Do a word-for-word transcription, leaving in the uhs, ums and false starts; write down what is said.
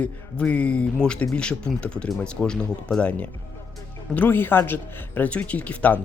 Ви можете більше пунктів отримати з кожного попадання. Другий гаджет працює тільки в танку.